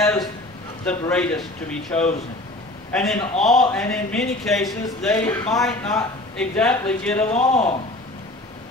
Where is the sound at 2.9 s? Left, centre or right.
Centre.